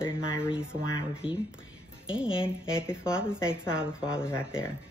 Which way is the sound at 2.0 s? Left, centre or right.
Centre.